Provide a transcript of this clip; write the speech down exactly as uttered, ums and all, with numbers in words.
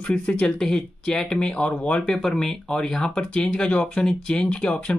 फिर से चलते हैं चैट में और वॉलपेपर में, और यहाँ पर चेंज का जो ऑप्शन है, चेंज के ऑप्शन।